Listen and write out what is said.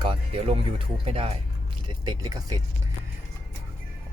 ก่อน เดี๋ยวลง YouTube ไม่ได้ ติดลิขสิทธิ์